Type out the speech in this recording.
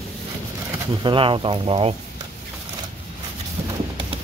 Mình phải lau toàn bộ.